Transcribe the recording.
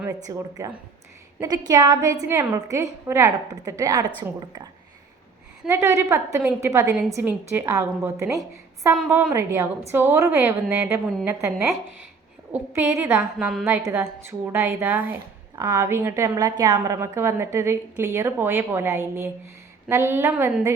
വെച്ച് കൊടുക്കുക. എന്നിട്ട് ക്യാബേജിനെ നമ്മൾക്ക് ഒരു അടപ്പെടുത്തിട്ട് അടച്ചും കൊടുക്കുക. എന്നിട്ട് ഒരു 10 മിനിറ്റ് 15 മിനിറ്റ് ആകുമ്പോഴത്തേന് സംഭവം റെഡിയാകും. ചോറ് വേവുന്നതിന്റെ മുന്നേ തന്നെ ഉപ്പേരി ഇതാ നന്നായിട്ട് ഇതാ ചൂടായി ഇതാ ആവി ഇങ്ങോട്ട് നമ്മളെ ക്യാമറമൊക്കെ വന്നിട്ടൊരു ക്ലിയർ പോയ പോലെ ആയില്ലേ, നല്ല വെന്ത്.